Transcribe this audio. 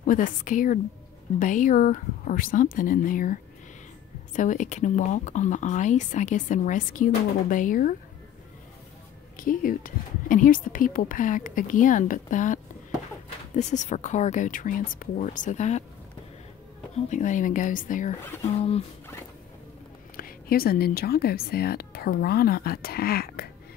With a scared bear or something in there. So it can walk on the ice, I guess, and rescue the little bear. Cute. And here's the people pack again, but this is for cargo transport, so that, I don't think that even goes there. Here's a Ninjago set, Piranha Attack.